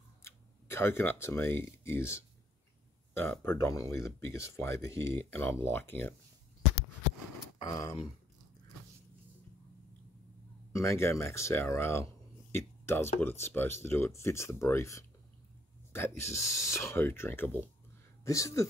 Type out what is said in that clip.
Coconut to me is predominantly the biggest flavour here, and I'm liking it. Mangomax Sour Ale, it does what it's supposed to do. It fits the brief. That is so drinkable. This is the